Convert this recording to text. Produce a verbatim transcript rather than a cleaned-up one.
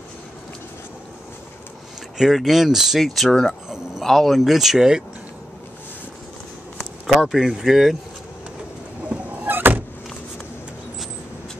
Here again, the seats are in, all in good shape. Carpeting's good.